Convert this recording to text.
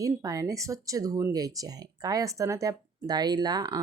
3 पाण्याने स्वच्छ धुवून घ्यायची आहे. काय असतं ना, त्या डाळीला.